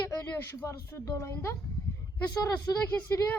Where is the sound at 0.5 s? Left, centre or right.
Left.